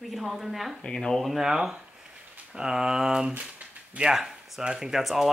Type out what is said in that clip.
We can hold them now. We can hold them now. Yeah, so I think that's all.